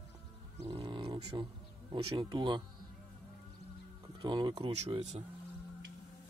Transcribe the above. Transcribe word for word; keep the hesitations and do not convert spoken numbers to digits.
В общем, очень туго как-то он выкручивается.